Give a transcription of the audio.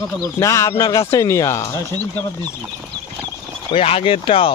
না, আপনার কাছেই নিয়া। হ্যাঁ, সেদিনকে আবার দিয়েছি। ওই আগেরটা।